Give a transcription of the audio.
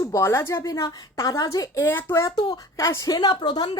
বলা যাবে না। তারা যে এত এত সেনা প্রধান।